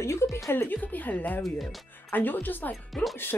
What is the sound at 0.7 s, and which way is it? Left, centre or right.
Speech, left.